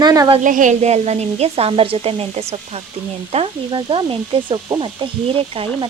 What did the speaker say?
ನಾನು ಆವಾಗಲೇ ಹೇಳಿದೆ ಅಲ್ವಾ ನಿಮಗೆ, ಸಾಂಬಾರು ಜೊತೆ ಮೆಂತ್ಯ ಸೊಪ್ಪು ಹಾಕ್ತೀನಿ ಅಂತ. ಇವಾಗ ಮೆಂತ್ಯ ಸೊಪ್ಪು ಮತ್ತು ಹೀರೆಕಾಯಿ ಮತ್ತು.